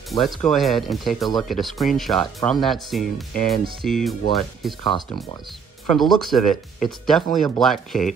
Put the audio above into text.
Let's go ahead and take a look at a screenshot from that scene and see what his costume was. From the looks of it, it's definitely a black cape.